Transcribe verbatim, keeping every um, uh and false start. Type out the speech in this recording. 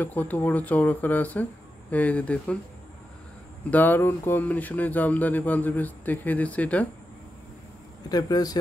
কত বড় চওড়া করা আছে, এই যে দেখুন দারুণ কম্বিনেশনে জামদানি পাঞ্জাবি দেখিয়ে দিচ্ছে। এটা এটা প্রাইস।